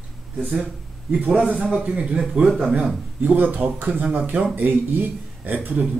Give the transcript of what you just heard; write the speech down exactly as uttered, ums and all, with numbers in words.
됐어요? 이 보라색 삼각형이 눈에 보였다면 이거보다 더 큰 삼각형 에이이에프도.